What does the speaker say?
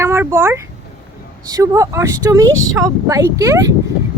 আমার বর। শুভ অষ্টমী সবাইকে।